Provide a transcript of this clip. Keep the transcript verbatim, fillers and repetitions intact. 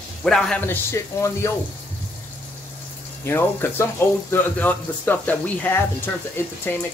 Without having to shit on the old. You know, 'cause some old, the, the, the stuff that we have in terms of entertainment,